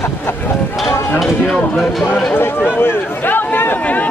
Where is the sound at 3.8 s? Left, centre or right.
Left.